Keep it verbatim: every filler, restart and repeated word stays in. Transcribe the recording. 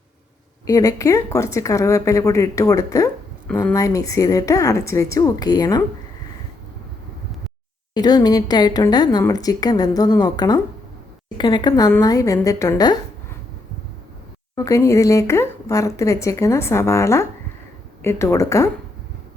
ഇടയ്ക്ക് കുറച്ച് കറിവേപ്പില കൂടി ഇട്ട് കൊടുത്ത് നന്നായി മിക്സ് ചെയ്തിട്ട് അടച്ച് വെച്ച് കുക്ക് ചെയ്യണം. ഇരുപത് മിനിറ്റ് ആയിട്ടുണ്ട്. നമ്മൾ ചിക്കൻ വെന്തോന്ന് നോക്കണം. ചിക്കനൊക്കെ നന്നായി വെന്തിട്ടുണ്ട്. നമുക്കിനി ഇതിലേക്ക് വറുത്ത് വെച്ചേക്കുന്ന സവാള ഇട്ട് കൊടുക്കാം.